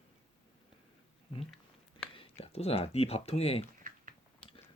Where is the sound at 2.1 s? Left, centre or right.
Left.